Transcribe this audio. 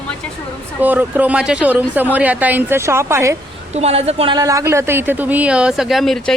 क्रोमाच्या showroom समोर या ताईंचं shop आहे. तुम्हाला जर कोणाला लागलं तर इथे तुम्ही सगळ्या मिरच्या.